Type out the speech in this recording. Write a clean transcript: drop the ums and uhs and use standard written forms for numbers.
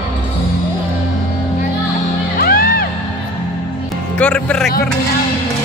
Corre, perra, corre.